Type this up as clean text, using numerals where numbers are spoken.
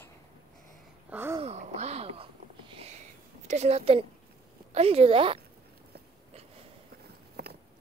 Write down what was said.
Oh, wow. There's nothing under that.